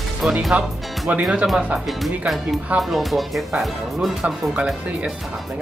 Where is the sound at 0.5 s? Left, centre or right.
Right.